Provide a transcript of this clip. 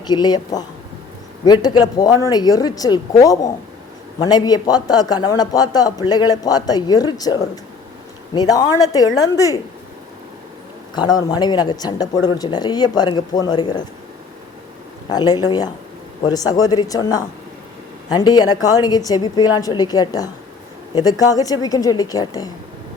இல்லையப்பா. வீட்டுக்குள்ளே போனோன்னு எரிச்சல், கோபம். மனைவியை பார்த்தா, கணவனை பார்த்தா, பிள்ளைகளை பார்த்தா எரிச்சல் வருது. நிதானத்தை இழந்து கணவன் மனைவி நாங்கள் சண்டை போடுறோம்னு சொல்லி நிறைய பாருங்கள் போன் வருகிறது. அல்லேலூயா. ஒரு சகோதரி சொன்னா, ஆண்டி எனக்காக நீங்கள் செபிப்பீங்களான்னு சொல்லி கேட்டா. எதுக்காக செபிக்குன்னு சொல்லி கேட்டேன்.